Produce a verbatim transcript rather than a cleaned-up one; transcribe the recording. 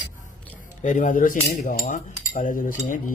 အဲဒီမှာဆိုလို့ရှိရင်ဒီကောင်ကဘာလဲဆိုလို့ရှိရင်ဒီ။